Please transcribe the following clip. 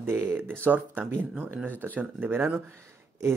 de surf también, ¿no? En una situación de verano.